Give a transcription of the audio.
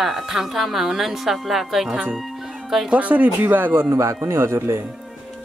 ठाउँ ठाउँमा हुन नि सक्ला, कै ठाउँ। कसरी विवाह गर्नु भएको नि हजुरले?